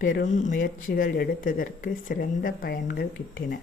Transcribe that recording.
பெரும் முயற்சிகள் எடுத்ததற்குச் சிறந்த பயன்கள் கிட்டின.